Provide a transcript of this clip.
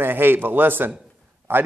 Hate, but listen, I